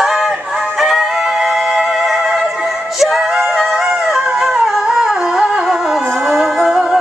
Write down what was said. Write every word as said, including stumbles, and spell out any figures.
And Joe.